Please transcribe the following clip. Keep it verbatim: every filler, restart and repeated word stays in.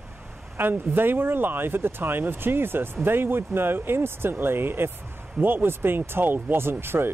And they were alive at the time of Jesus. They would know instantly if what was being told wasn't true.